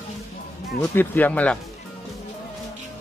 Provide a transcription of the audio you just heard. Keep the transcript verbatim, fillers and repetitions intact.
หนูปิดเสียงมาแล้ว